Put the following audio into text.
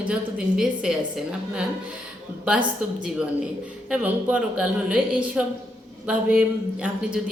যতদিন বেঁচে আছেন আপনার বাস্তব জীবনে এবং পরকাল হলে এইসবভাবে আপনি যদি।